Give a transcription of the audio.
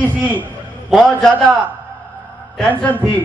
सी बहुत ज्यादा टेंशन थी।